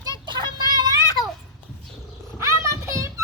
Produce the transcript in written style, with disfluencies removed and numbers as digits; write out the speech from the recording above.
จะทำมาแล้ว อ้าวมาผี